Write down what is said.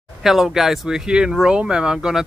Hello guys, we're here in Rome and I'm gonna